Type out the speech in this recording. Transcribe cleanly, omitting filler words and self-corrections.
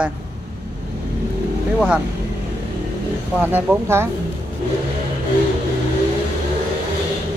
Phí bảo hành thêm 4 tháng.